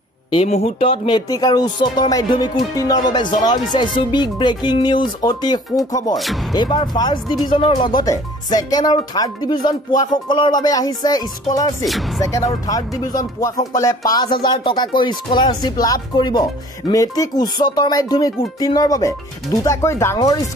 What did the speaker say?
এই মুহূৰ্তত মেট্ৰিক আৰু উচ্চতৰ মাধ্যমিক উত্তীৰ্ণৰ বাবে জনাব বিচাৰিছো big breaking news, অতি সুখবৰ। এইবাৰ ফাৰ্ষ্ট ডিভিজনৰ লগতে ছেকেণ্ড আৰু থাৰ্ড ডিভিজন পোৱাসকলৰ বাবে আহিছে স্কলাৰশ্বিপ। ছেকেণ্ড আৰু থাৰ্ড ডিভিজন পোৱাসকলে 5000 টকাকৈ স্কলাৰশ্বিপ লাভ কৰিব। মেট্ৰিক, উচ্চতৰ মাধ্যমিক উত্তীৰ্ণৰ বাবে দুটাকৈ ডাঙৰ।